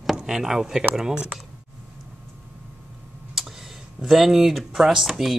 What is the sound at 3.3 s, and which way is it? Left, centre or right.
Speech, centre.